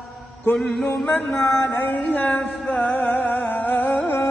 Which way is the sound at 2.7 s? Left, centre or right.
Left.